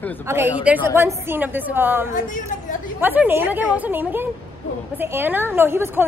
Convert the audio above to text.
Okay, there's one scene of this, what's her name again? What was her name again? Was it Anna? No, he was calling.